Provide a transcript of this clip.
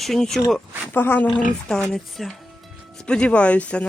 Що нічого поганого не станеться. Сподіваюся на.